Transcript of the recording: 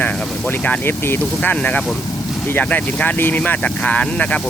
ครับบริการ FC ทุกท่านนะครับผมที่อยากได้สินค้าดีมีมาตรฐานนะครับผม.